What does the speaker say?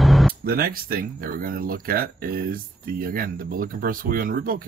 The next thing that we're going to look at is the billet compressor wheel and rebuild kit.